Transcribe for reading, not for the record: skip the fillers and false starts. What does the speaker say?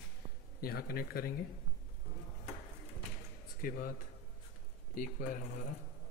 यहाँ कनेक्ट करेंगे। इसके बाद एक वायर हमारा।